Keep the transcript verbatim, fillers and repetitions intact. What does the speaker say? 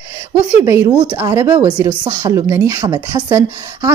وفي بيروت أعرب وزير الصحة اللبناني حمد حسن عن.